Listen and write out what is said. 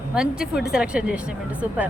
మంచి food selection చేసినామండి, super.